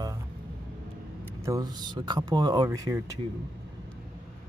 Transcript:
There was a couple over here too.